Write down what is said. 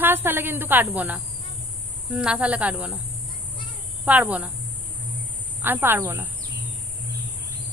খাস তাহলে কিন্তু কাটবো না। না তাহলে কাটবো না, পারবো না, আমি পারবো না।